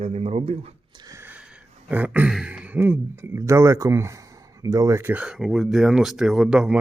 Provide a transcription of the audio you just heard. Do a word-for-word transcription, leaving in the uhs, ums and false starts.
Я ним робив. Е, Ну, в далекому, далеких дев'яностих годах в